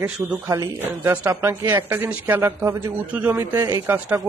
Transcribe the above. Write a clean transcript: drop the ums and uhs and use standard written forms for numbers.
শুধু খালি জাস্ট আপনাকে একটা জিনিস খেয়াল রাখতে হবে যে উঁচু জমিতে এই কাজটা।